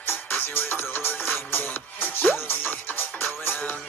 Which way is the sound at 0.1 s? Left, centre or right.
Left.